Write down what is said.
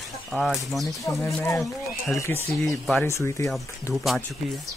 आज मॉर्निंग समय में हल्की सी बारिश हुई थी, अब धूप आ चुकी है।